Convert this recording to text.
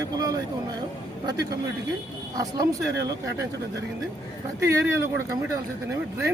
కులాలు అయితే ఉన్నాయో ప్రతి కమ్యూనిటీకి ఆ స్లమ్స్ ఏరియాలో కేటాయించడం జరిగింది. ప్రతి ఏరియాలో కూడా కమ్యూనిటీ హాల్స్ అయితేనేమి డ్రైన్.